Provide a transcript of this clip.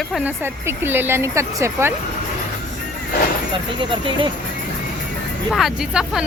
फणस आहेत पिकलेले आणि कच्चे पण. भाजीचा फणस.